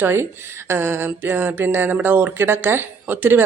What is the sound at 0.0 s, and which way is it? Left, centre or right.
Speech, right.